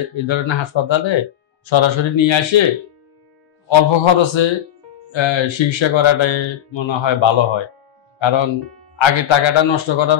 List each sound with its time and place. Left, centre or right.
0.1 s speech: left
3.6 s speech: left